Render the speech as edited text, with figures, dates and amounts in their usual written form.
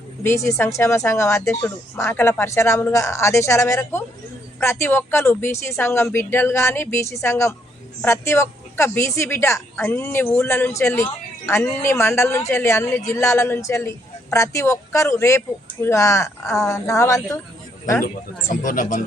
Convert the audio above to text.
BC సంక్షేమ సంఘం అధ్యక్షుడు మాకల పరశురాములు ఆదేశాల మేరకు ప్రతి ఒక్కరు బీసీ సంఘం బిడ్డలు కానీ, బీసీ సంఘం ప్రతి ఒక్క బీసీ బిడ్డ అన్ని ఊళ్ళ నుంచి వెళ్ళి, అన్ని మండల నుంచి వెళ్ళి, అన్ని జిల్లాల నుంచి వెళ్ళి ప్రతి ఒక్కరు రేపు నా వంతు సంపూర్ణ బంద్.